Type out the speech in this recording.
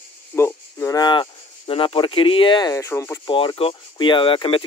Boh, non ha porcherie, è solo un po' sporco. Qui aveva cambiato.